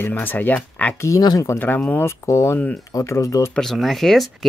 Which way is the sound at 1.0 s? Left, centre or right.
Left.